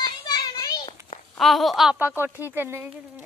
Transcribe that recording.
آہو، آپاں کوٹھی تے نہیں۔